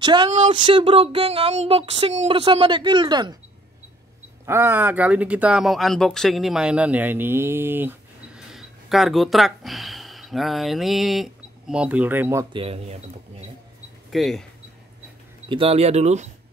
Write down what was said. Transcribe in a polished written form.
Channel si Bro Geng unboxing bersama Dek Wildan. Kali ini kita mau unboxing ini mainan ya, ini cargo truck. Nah, ini mobil remote ya, ini ya bentuknya ya. Oke, kita lihat dulu.